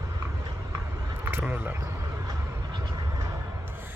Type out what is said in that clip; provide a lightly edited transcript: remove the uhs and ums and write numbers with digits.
True love.